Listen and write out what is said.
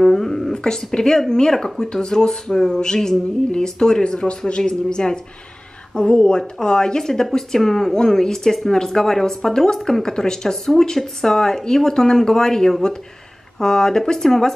В качестве примера какую-то взрослую жизнь или историю из взрослой жизни взять. Вот. А если, допустим, он, естественно, разговаривал с подростками, которые сейчас учатся, и вот он им говорил, вот, допустим, у вас